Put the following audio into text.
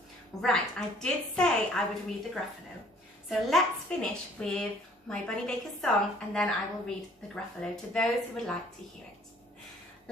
Right, I did say I would read the Gruffalo. So let's finish with my Bunny Baker's song, and then I will read the Gruffalo to those who would like to hear it.